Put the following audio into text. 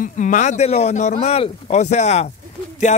Más de lo normal. O sea, te